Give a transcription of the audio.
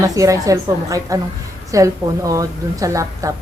Masira yung cellphone mo, kahit anong cellphone o dun sa laptop.